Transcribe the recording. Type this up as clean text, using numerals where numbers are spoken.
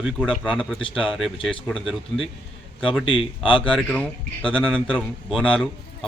అవి కూడా ప్రాణప్రతిష్ఠ రేపు చేసుకోవడం జరుగుతుంది. కాబట్టి ఆ కార్యక్రమం తదనంతరం బోనాలు.